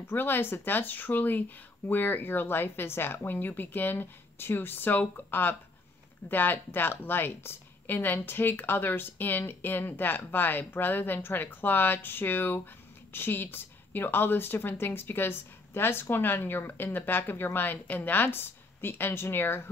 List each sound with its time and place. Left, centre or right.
0.0 s a woman's voice: left